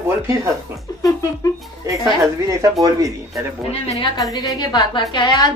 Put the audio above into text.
बोल फिर हंस। एक साथ हंस भी, एक साथ बोल भी दी। पहले बोल। मैंने कहा कल भी गए कि भाग भाग के आया, आज।